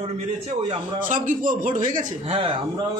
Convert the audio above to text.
মেরেছে ওই আমরা। সব কি ভোট হয়ে গেছে? হ্যাঁ, আমরা।